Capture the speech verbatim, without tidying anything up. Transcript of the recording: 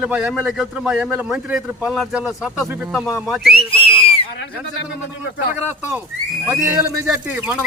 మా ఎమ్మెల్యే గెలుతున్నారు, మా ఎమ్మెల్యే మంత్రి అయితే పల్నాడు జిల్లా సత్తా చూపిస్తాం. మా మాచర్ల తిరగరాస్తాం. పదివేల మెజార్టీ మండలం.